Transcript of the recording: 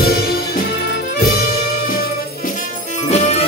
(no speech)